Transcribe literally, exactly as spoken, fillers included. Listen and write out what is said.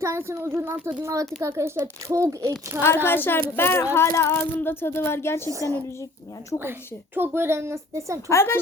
Tanesinin ucundan tadına baktık arkadaşlar. Çok ekşi. Hala ağzımızda Arkadaşlar ben tadı var. hala ağzımda tadı var. Gerçekten ölecektim yani. Çok ekşi. Çok böyle nasıl desem çok Arkadaşlar.